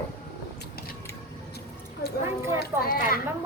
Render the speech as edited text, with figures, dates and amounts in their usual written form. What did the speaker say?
มันแค่ป้องกันมัน